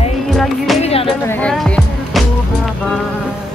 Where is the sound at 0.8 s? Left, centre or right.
Centre.